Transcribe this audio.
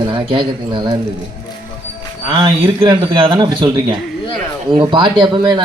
நான் கேட்கறதுக்கு நல்லா இருந்தது. நான் இருக்கிறேன்றதுக்காக தானே அப்படி சொல்றீங்க? இல்லைண்ணா, உங்கள் பாட்டு எப்பவுமே.